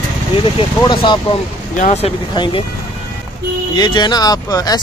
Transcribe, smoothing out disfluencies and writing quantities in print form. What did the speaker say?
ये देखिए, थोड़ा सा आपको हम यहाँ से भी दिखाएंगे। ये जो है ना आप।